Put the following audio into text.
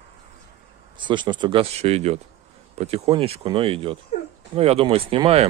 Слышно, что газ еще идет. Потихонечку, но идет. Ну, я думаю, снимаем.